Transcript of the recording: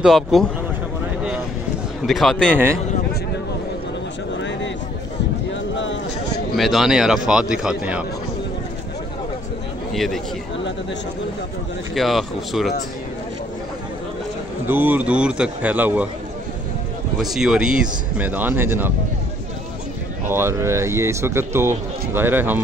तो आपको दिखाते हैं मैदान अराफात दिखाते हैं आपको। ये देखिए क्या खूबसूरत दूर दूर तक फैला हुआ वसी और ईज़ मैदान है जनाब। और ये इस वक्त तो ज़ाहिर है हम।